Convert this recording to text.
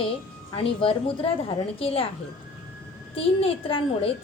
आणि वरमुद्रा धारण केल्या आहेत. तीन नेत्रांमुळे.